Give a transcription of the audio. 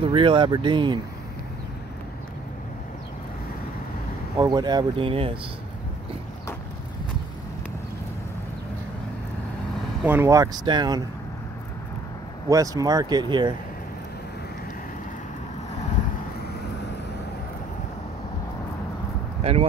The real Aberdeen, or what Aberdeen is. One walks down West Market here. And